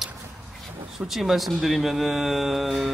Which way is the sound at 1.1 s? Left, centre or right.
Centre.